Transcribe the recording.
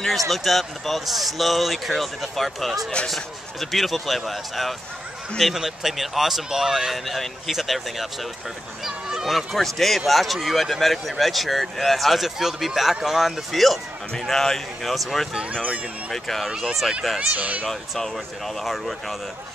Looked up, and the ball just slowly curled to the far post. It was a beautiful play by us. Dave played me an awesome ball, and I mean, he set everything up, so it was perfect for him. Well, of course, Dave, last year you had to medically redshirt. How does it feel to be back on the field? I mean, now, you know, it's worth it. You know, you can make results like that, so it's all worth it. All the hard work and all the